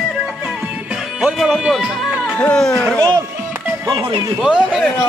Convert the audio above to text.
Hari bol, Hari bol. Hari bol. Bol, Hari bol.